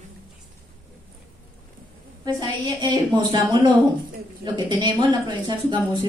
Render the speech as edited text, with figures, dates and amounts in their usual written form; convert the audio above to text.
Pues ahí mostramos lo que tenemos en la provincia de Sogamoso.